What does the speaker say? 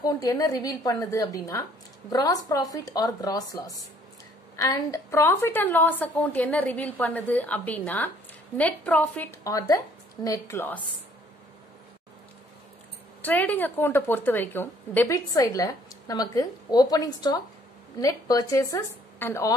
Account என்ன reveal பண்ணுது அப்படின்னா gross profit or gross loss. And profit and loss account என்ன ரிவீல் பண்ணுது அப்படின்னா net profit or the net loss. Trading அக்கௌண்ட்டை பொறுத்த வரைக்கும் டெபிட் சைட்ல நமக்கு opening stock, net purchases and